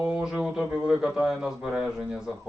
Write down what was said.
Боже, у тобі велика тайна збереження.